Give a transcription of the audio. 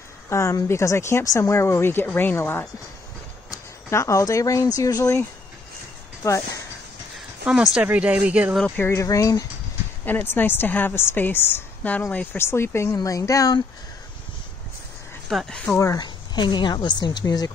Because I camp somewhere where we get rain a lot. Not all day rains usually, but almost every day we get a little period of rain, and it's nice to have a space not only for sleeping and laying down, but for hanging out, listening to music.